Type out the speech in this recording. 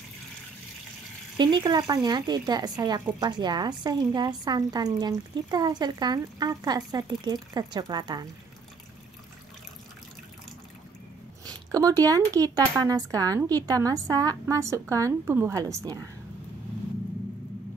Ini kelapanya tidak saya kupas ya, sehingga santan yang kita hasilkan agak sedikit kecoklatan. Kemudian kita panaskan, kita masak, masukkan bumbu halusnya.